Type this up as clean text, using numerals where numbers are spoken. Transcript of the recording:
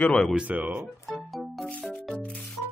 개로 알고 있어요.